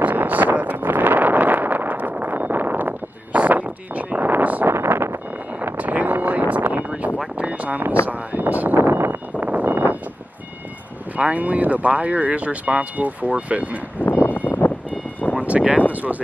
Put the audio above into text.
A 7 There's safety chains and tail lights and reflectors on the sides. Finally, the buyer is responsible for fitment. Once again, this was